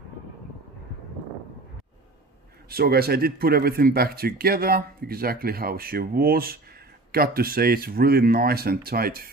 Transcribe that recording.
So guys, I did put everything back together exactly how she was. Got to say, it's really nice and tight.